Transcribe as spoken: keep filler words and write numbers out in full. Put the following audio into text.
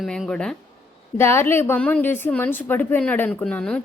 మేము కూడా. దారిలో ఈ బొమ్మను చూసి మనిషి పడిపోయినాడు అనుకున్నాను.